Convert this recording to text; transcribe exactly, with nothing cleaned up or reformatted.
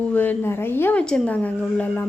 நிறைய வச்சுருந்தாங்க அங்கே உள்ள.